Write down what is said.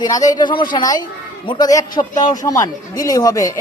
দিন। আচ্ছা, এটা সমস্যা নাই, মোট কথা এক সপ্তাহ সমান দিলেই হবে।